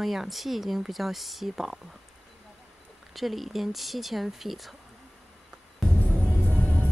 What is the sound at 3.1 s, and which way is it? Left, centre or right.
Speech, centre.